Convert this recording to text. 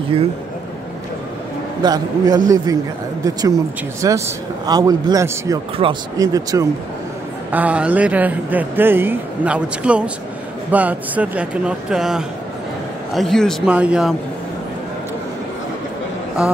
You that we are leaving the tomb of Jesus. I will bless your cross in the tomb later that day. Now it's closed, but certainly I cannot use my